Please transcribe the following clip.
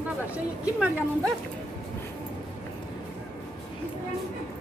Şey, kim var yanında?